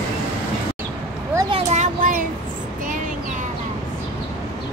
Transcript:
Look at that one staring at us.